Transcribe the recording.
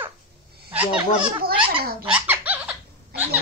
बहुत बड़ा हो गया।